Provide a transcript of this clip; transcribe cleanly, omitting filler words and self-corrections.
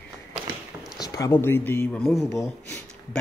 It's probably the removable.